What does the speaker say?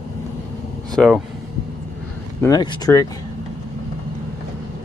So the next trick